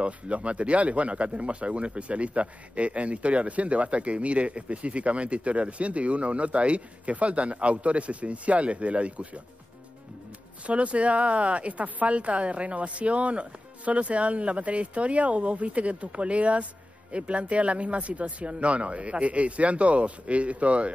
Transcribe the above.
Los materiales. Bueno, acá tenemos a algún especialista en historia reciente, basta que mire específicamente historia reciente y uno nota ahí que faltan autores esenciales de la discusión. ¿Solo se da esta falta de renovación? ¿Solo se da en la materia de historia o vos viste que tus colegas plantean la misma situación? No, se dan todos. Esto,